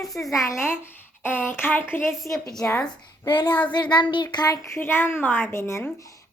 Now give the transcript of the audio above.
Sizlerle kar küresi yapacağız. Böyle hazırdan bir kar kürem var benim.